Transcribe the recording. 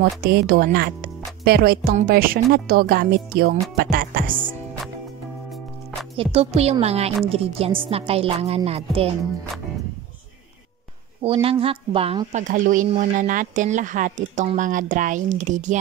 Kamote donut. Pero itong version na to gamit yung patatas. Ito po yung mga ingredients na kailangan natin. Unang hakbang, paghaluin muna natin lahat itong mga dry ingredients.